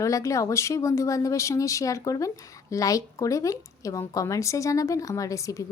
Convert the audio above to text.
লাগলে অবশ্যই বন্ধুবান্ধবের সঙ্গে শেয়ার করবেন, লাইক করবেন এবং কমেন্টসে জানাবেন আমার রেসিপিগুলো।